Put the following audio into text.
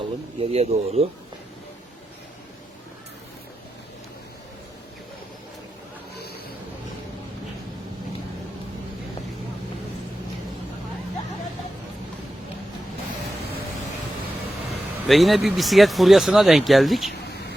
Geriye doğru. Ve yine bir bisiklet furyasına denk geldik.